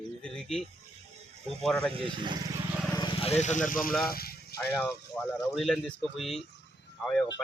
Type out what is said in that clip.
తిరిగి భూ పోరాటం చేసింది. అదే సందర్భంలో ఆయన వాళ్ళ రౌడీలను తీసుకుపోయి ఆమె యొక్క.